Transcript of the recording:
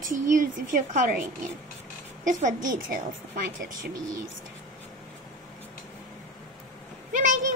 To use if you're coloring in. Just for details, the fine tips should be used. If you're making